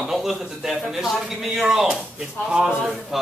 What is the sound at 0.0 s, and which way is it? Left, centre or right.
A man's voice, centre.